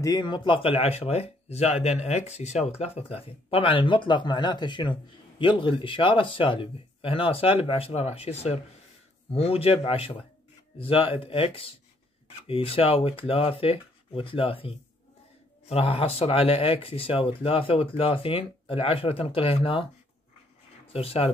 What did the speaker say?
دي مطلق 10 زائدا x يساوي 33. طبعا المطلق معناته شنو؟ يلغي الإشارة السالبة، فهنا سالب 10 راح شو يصير؟ موجب 10 زائد x يساوي 33. راح أحصل على x يساوي 33، ال10 تنقلها هنا تصير سالب.